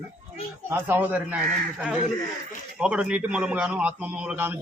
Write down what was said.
నా సహోదరుని ఆయన తండ్రి ఒకడు నీటి మూలముగాను ఆత్మ మూలముగాను.